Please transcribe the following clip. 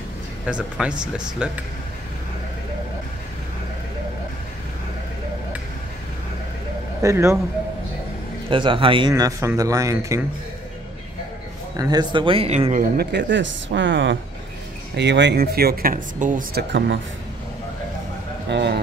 There's a price list, look. Hello. There's a hyena from The Lion King. And here's the waiting room. Look at this. Wow. Are you waiting for your cat's balls to come off? Oh.